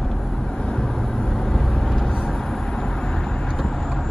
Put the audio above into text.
(no speech)